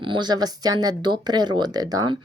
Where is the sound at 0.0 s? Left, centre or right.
Centre.